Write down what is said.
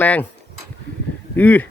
แรง อื้อ